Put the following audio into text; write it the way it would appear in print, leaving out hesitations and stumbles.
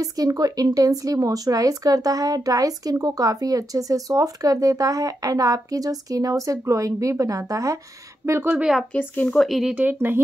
Skin को intensely moisturise करता है, ड्राई स्किन को काफ़ी अच्छे से सॉफ्ट कर देता है एंड आपकी जो स्किन है उसे ग्लोइंग भी बनाता है। बिल्कुल भी आपकी स्किन को इरिटेट नहीं।